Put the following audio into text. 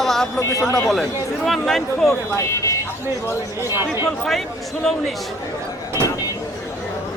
আপনার লোকেশনটা বলেন। 01945551619।